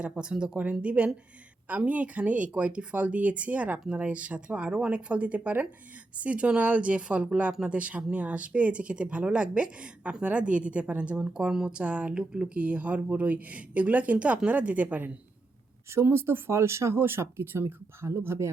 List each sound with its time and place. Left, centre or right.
0.1 s speech: centre
15.9 s speech: right